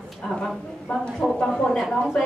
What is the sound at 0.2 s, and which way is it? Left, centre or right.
Speech, centre.